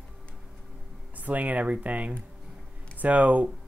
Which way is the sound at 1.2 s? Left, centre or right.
Right.